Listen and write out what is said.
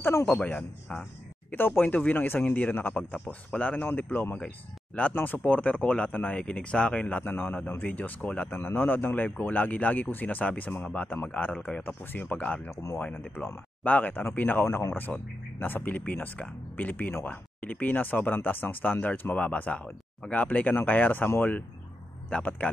Tanong pa ba yan? Ha? Ito point of view ng isang hindi rin nakapagtapos. Wala rin akong diploma, guys. Lahat ng supporter ko, lahat na nakikinig sa akin, lahat na nanonood ng videos ko, lahat na nanonood ng live ko, lagi-lagi kong sinasabi sa mga bata, mag-aral kayo, tapusin yung pag-aaral nyo, kumuha kayo ng diploma. Bakit? Ano pinakauna kong rason? Nasa Pilipinas ka. Pilipino ka. Pilipinas, sobrang taas ng standards, mababa sahod. Mag-a-apply ka ng kahera sa mall, dapat ka.